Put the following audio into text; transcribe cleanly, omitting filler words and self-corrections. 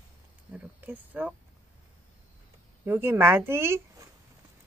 이렇게 쏙 여기 마디.